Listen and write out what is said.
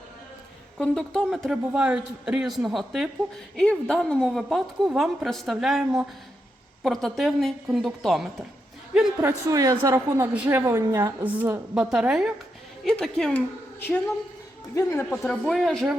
Кондуктометри бувають різного типу, і в даному випадку вам представляємо портативний кондуктометр. Він працює за рахунок живлення з батарейок, і таким чином він не потребує живлення.